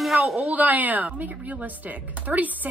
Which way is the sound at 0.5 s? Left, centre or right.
Right.